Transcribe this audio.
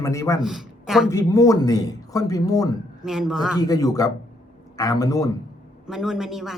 มณีวัน จ้ะ คนพิมูลนี่ คนพิมูล แม่นบ่ ตะกี้ก็อยู่กับอามนูน มนูนมณีวัน